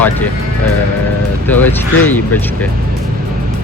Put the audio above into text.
Телички і бички.